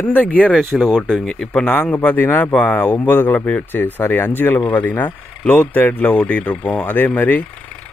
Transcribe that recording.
எந்த கியர் ரேஷியோவில் ஓட்டுவீங்க? இப்போ நாங்கள் பார்த்தீங்கன்னா இப்போ 9 கலப்பை, சாரி 5 கலப்பை பார்த்தீங்கன்னா லோ தேர்டில் ஓட்டிகிட்டு இருப்போம். அதே மாதிரி.